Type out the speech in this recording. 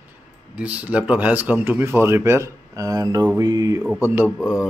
This laptop has come to me for repair, and we open the